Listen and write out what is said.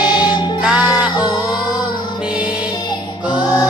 Cinta Ummi.